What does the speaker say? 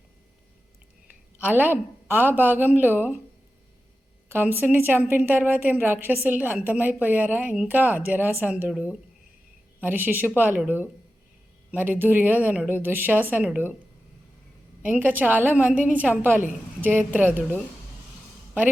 అలా ఆ భాగంలో కంసుని చంపిన తర్వాత ఏం రాక్షసులు అంతమైపోయారా? ఇంకా జరాసంధుడు, మరి శిశుపాలుడు, మరి దుర్యోధనుడు, దుశ్శాసనుడు, ఇంకా చాలామందిని చంపాలి, జయద్రథుడు. మరి.